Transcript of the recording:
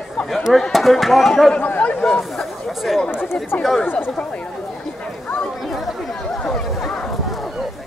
3, 2, 1, go. That's it. Keep going.